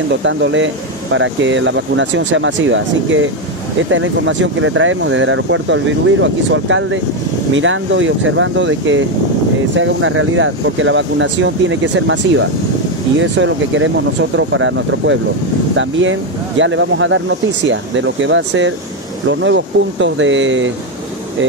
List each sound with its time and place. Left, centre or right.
0.1 s speech: right